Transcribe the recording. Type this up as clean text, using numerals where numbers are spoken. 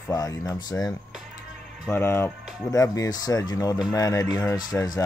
You know what I'm saying? But with that being said, you know, the man Eddie Hearn says.